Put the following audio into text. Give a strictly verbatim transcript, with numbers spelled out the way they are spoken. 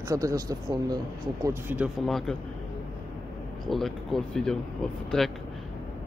Ik ga de rest even gewoon, uh, gewoon een korte video van maken. Gewoon lekker korte video. Wat vertrek.